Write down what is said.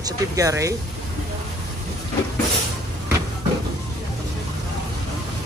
Certificate.